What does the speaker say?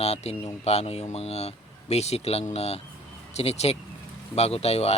Natin yung paano yung mga basic lang na chine-check bago tayo.